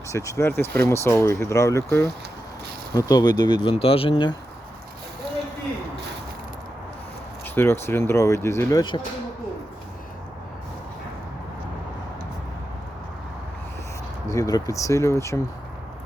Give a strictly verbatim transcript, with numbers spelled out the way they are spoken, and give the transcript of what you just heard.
п'ятдесят четвертий з примусовою гідравлікою. Готовий до відвантаження. Чотирьохциліндровий дизельочок. З гідропідсилювачем.